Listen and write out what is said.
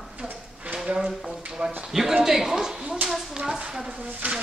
You can take. Можно ask.